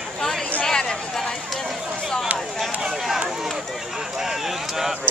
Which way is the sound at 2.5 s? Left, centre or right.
Centre.